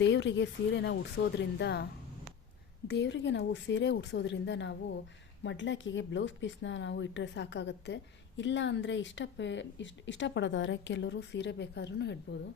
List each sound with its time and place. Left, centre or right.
0.0 s speech: left